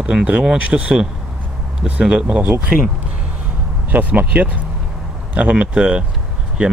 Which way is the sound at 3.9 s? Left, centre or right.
Right.